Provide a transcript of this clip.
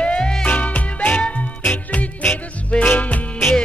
Baby, treat me this way.